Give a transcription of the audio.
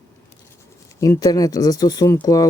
Інтернет-застосунку.